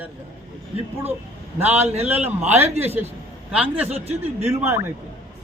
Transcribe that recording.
ఇప్పుడు 4 నెలల మాయం చేసేసి కాంగ్రెస్ వచ్చింది, నీళ్ళు మాయమైపోయింది.